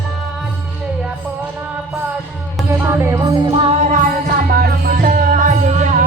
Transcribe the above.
पुढे उभा राय सांभाळीत आलिया.